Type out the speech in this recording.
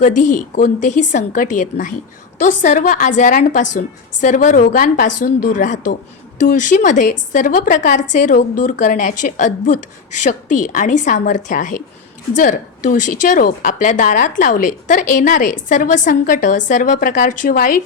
कधीही कोणतेही संकट येत नाही. तो सर्व आजारांपासून, सर्व रोगांपासून दूर राहतो. तुळशीमध्ये सर्व प्रकारचे रोग दूर करण्याचे अद्भुत शक्ती आणि सामर्थ्य आहे. जर तुळशीचे रोप आपल्या दारात लावले तर येणारे सर्व संकट, सर्व प्रकारची वाईट.